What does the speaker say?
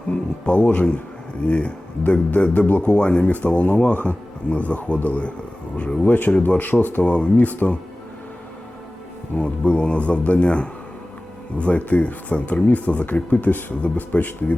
Положень і деблокування міста Волноваха. Ми заходили вже ввечері 26-го в місто. От, було у нас завдання зайти в центр міста, закріпитись, забезпечити.